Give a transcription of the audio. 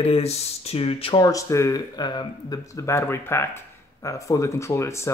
It is to charge the battery pack for the controller itself.